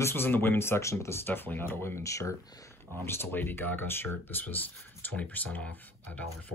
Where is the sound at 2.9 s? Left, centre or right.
Left.